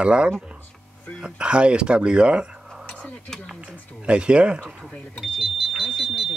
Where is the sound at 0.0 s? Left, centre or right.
Right.